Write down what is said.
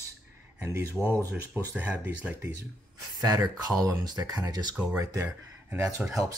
And these walls are supposed to have these like these fatter columns that kind of just go right there. And that's what helps.